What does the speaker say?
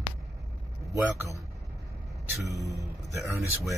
Welcome to the Ernest Webb.